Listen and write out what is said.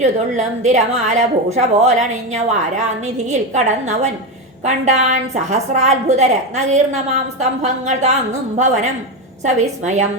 തുള്ളും തിരമാല ഭൂഷ പോലണിഞ്ഞ വാരാനിധിയിൽ കടന്നവൻ കണ്ടാൻ സഹസ്രാത്ഭുത രത്നകീർണമാം സ്തംഭങ്ങൾ താങ്ങും ഭവനം സവിസ്മയം.